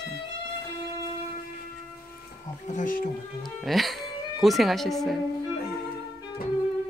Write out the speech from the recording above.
화장실 좀 갔다 와. 네. 고생하셨어요.